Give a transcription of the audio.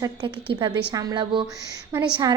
সংসারটাকে কীভাবে সামলাবো, মানে সারা।